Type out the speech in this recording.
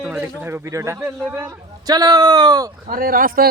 তোমরা দেখতে থাকো ভিডিওটা। চলো। আরে রাস্তা।